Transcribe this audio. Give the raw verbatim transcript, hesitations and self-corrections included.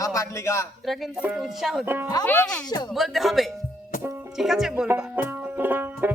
পাগলি গা। তোরা কিন্তু আমাকে উৎসাহ দিবি। অবশ্যই। বলতে হবে, ঠিক আছে? বলবা।